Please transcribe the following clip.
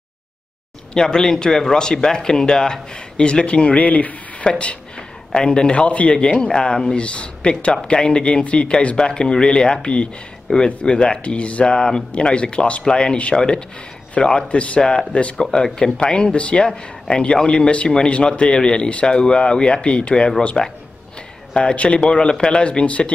Yeah, brilliant to have Rossi back, and he's looking really fit and healthy again. He's picked up, gained again 3 Ks back, and we're really happy with that. He's you know, he's a class player, and he showed it throughout this campaign this year, and you only miss him when he's not there, really. So we're happy to have Ross back. Chili Boy Ralapela has been sitting.